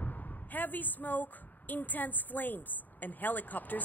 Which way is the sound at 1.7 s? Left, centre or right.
Left.